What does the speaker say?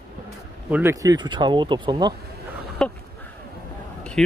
원래 길조차 아무것도 없었나? 길.